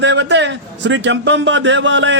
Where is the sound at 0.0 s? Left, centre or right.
Right.